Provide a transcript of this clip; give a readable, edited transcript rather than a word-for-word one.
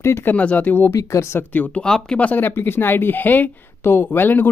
Update करना चाहते हो वो भी कर सकते हो। तो आपके पास अगर एप्लीकेशन आईडी है तो well and good.